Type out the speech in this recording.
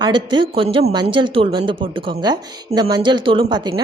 அடுத்து கொஞ்சம் மஞ்சள் தூள் வந்து போட்டுக்கோங்க. இந்த மஞ்சள் தூளும் பார்த்திங்கன்னா